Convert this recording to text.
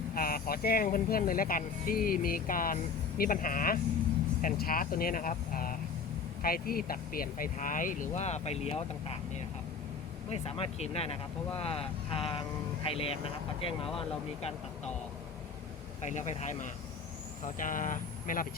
ขอแจ้งเพื่อนๆเลยแล้วกันที่มีการมีปัญหา แผ่นชาร์จตัวนี้นะครับ ใครที่ตัดเปลี่ยนไฟท้ายหรือว่าไฟเลี้ยวต่างๆเนี่ยครับ ไม่สามารถเคลมได้นะครับ เพราะว่าทางไทยแลนด์นะครับเขาแจ้งมาว่าเรามีการตัดต่อ ไฟเลี้ยวไฟท้ายมา เขาจะไม่รับผิด